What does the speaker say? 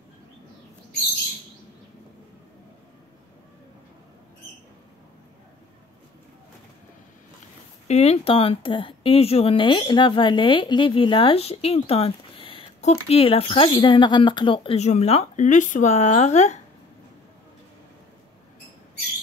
Une tente, une journée, la vallée, les villages, une tente. Copier la phrase. إذا هنا غنقلوا الجملة. Le soir.